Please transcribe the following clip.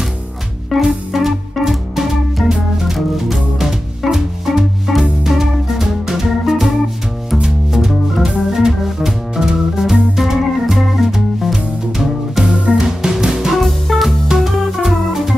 (no speech)